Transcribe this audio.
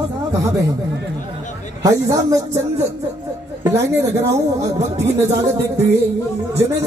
कहाँ पे हैं? हाजी साहब, मैं चंद लाइनें रख रहा हूँ वक्त की नजाकत देखते हुए। जुनैद।